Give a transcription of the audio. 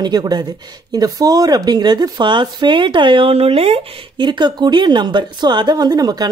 பண்ணிக்கக்கூடாது. இந்த 4 அப்படிங்கிறது பாஸ்பேட் அயானுலே இருக்கக்கூடிய நம்பர். ஸோ அதை வந்து நம்ம